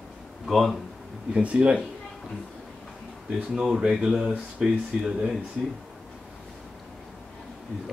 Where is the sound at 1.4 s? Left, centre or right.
Right.